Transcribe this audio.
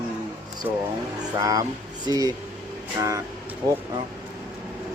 สอง สาม สี่ ห้า หก เอา